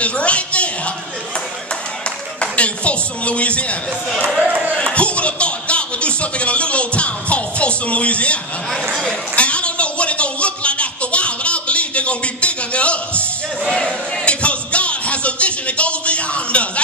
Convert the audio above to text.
Is right there in Folsom, Louisiana. Who would have thought God would do something in a little old town called Folsom, Louisiana? And I don't know what it's going to look like after a while, but I believe they're going to be bigger than us. Because God has a vision that goes beyond us.